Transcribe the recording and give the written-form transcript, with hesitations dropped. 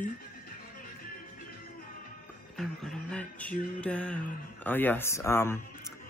Never gonna let you down. Oh yes.